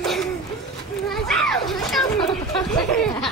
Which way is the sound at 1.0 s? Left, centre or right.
Centre.